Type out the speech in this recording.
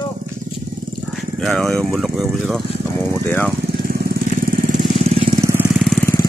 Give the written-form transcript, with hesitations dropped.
Yan oh, yung bundok ng ito. Namumuti na oh.